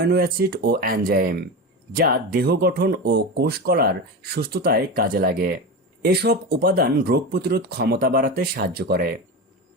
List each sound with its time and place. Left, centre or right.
0.0 s speech: right